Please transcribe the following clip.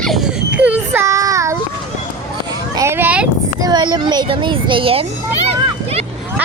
Kumsal. Evet, siz de böyle meydanı izleyin.